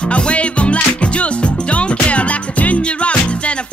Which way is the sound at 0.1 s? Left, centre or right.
Left.